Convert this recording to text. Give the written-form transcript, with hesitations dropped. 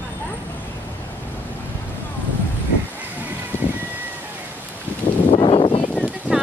కానీ చేతులతో.